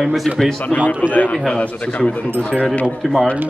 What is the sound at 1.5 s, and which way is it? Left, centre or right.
Speech, left.